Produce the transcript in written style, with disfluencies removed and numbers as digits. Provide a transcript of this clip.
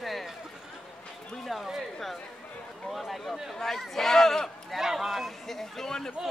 We know. So more like a talent than a hobby. Doing the.